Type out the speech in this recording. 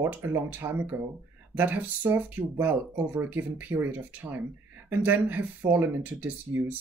A long time ago that have served you well over a given period of time and then have fallen into disuse.